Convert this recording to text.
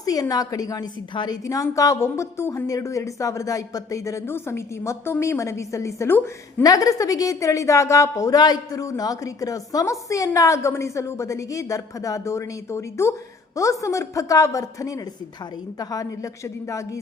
ಸಮಸ್ಯೆಯನ್ನ ಕಡೆಗಣಿಸಿದ್ದಾರೆ. ದಿನಾಂಕ 9-12-2025ರಂದು ಸಮಿತಿ ಮತ್ತೊಮ್ಮೆ ಮನವಿ ಸಲ್ಲಿಸಲು ನಗರಸಭೆಗೆ ತೆರಳಿದಾಗ ಪೌರಾಯುಕ್ತರು ನಾಗರಿಕರ ಸಮಸ್ಯೆಯನ್ನ ಗಮನಿಸಲು ಬದಲಿಗೆ ದರ್ಪದ ಧೋರಣೆ ತೋರಿದ್ದು ಅಸಮರ್ಪಕ ವರ್ತನೆ ನಡೆಸಿದ್ದಾರೆ. ಇಂತಹ ನಿರ್ಲಕ್ಷ್ಯದಿಂದಾಗಿ.